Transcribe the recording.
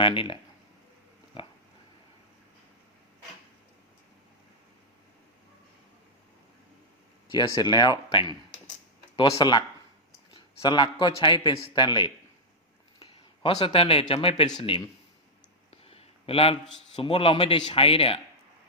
ณนี้แหละ เจียเสร็จแล้วแต่ง ตัวสลัก สลักก็ใช้เป็นสแตนเลส เพราะสแตนเลสจะไม่เป็นสนิม เวลาสมมติเราไม่ได้ใช้เนี่ย